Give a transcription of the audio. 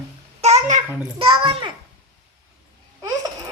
കണ്ടില്ല.